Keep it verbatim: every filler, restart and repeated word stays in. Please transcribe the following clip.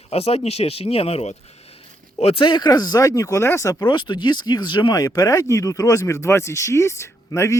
А задні ширші. Ні, народ. Оце якраз задні колеса, просто диск їх зжимає. Передні йдуть розмір двадцять шість на.